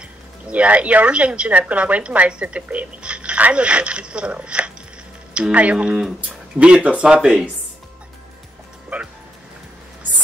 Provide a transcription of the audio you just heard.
E é urgente, né? Porque eu não aguento mais ser TPM. Ai, meu Deus, isso não. Aí eu Vitor, sua vez. Bora.